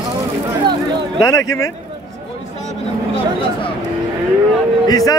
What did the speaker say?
Dana kimin? İsa.